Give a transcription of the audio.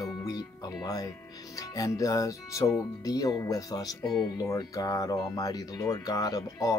Wheat alike. And so deal with us, O Lord God Almighty, the Lord God of all.